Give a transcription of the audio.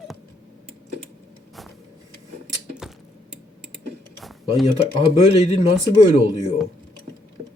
Lan yatak aha böyleydi, nasıl böyle oluyor?